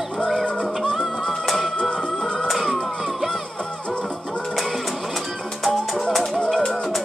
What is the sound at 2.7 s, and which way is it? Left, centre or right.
Music, centre.